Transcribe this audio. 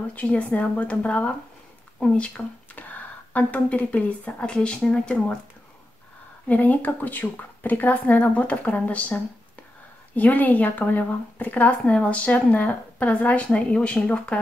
Чудесная работа, браво, умничка. Антон Перепелица, отличный натюрморт. Вероника Кучук, прекрасная работа в карандаше. Юлия Яковлева, прекрасная, волшебная, прозрачная и очень легкая.